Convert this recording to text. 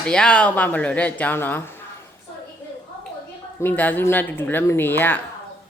တယောက်မှမလွယ်တဲ့အကြောင်းနော်။ မိသားစုနဲ့တူတူလည်းမနေရ။